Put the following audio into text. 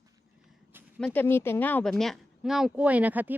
มันจะมีแต่เง่าแบบเนี้ย เง่ากล้วยนะคะที่